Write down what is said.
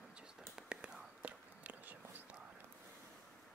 Non ci starebbe più l'altro, quindi lasciamo stare.